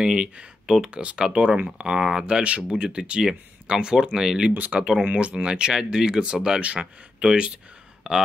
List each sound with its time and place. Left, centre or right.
0.0 s speech: right
2.4 s speech: right
5.0 s speech: right